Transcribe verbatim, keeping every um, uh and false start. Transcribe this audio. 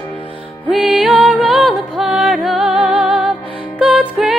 We are all a part of God's great.